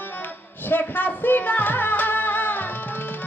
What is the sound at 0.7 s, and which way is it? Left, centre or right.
Music, left.